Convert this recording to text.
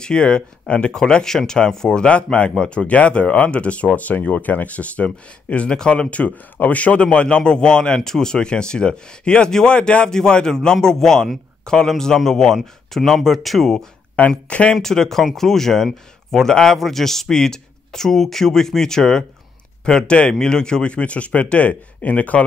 Here, and the collection time for that magma to gather under the Svartsengi volcanic system is in the column 2. I will show them my number 1 and 2 so you can see that. They have divided number 1, columns number 1 to number 2, and came to the conclusion for the average speed 2 cubic meter per day, million cubic meters per day in the column.